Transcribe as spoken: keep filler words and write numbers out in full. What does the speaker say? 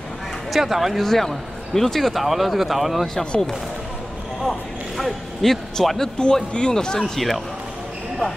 这样打完就是这样的。你说这个打完了，这个打完了，向后面。你转的多，你就用到身体了。